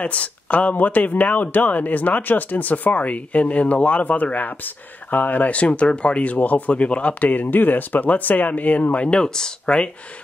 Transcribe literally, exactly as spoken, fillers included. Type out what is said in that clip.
Um, what they've now done is not just in Safari, in, in a lot of other apps, uh, and I assume third parties will hopefully be able to update and do this, but let's say I'm in my notes, right?